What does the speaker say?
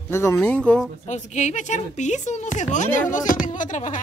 Es domingo. Pues que iba a echar un piso, no sé dónde, no sé dónde fue a trabajar.